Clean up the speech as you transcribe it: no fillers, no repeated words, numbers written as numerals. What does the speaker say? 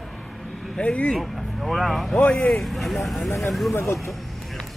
Hey, Hola. Oye, andan en Blume corto.